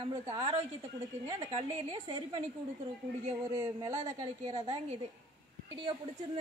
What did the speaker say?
நம்மளுக்கு ஆரோக்கியத்தை கொடுக்குங்க. அந்த கல்லீரலையே சரி பண்ணி கொடுக்கக்கூடிய ஒரு மிளகு தக்காளி கீரை தாங்க இது. வீடியோ பிடிச்சிருந்த.